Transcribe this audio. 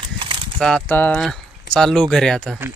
तर आता चाललो घरी आता.